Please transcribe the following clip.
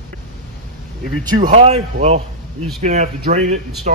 If you're too high, well, you're just gonna have to drain it and start.